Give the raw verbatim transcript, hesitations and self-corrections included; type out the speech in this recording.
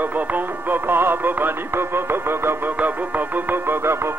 ப ப ப ப ப நி ப ப ப ப க ப க ப ப ப ப க ப.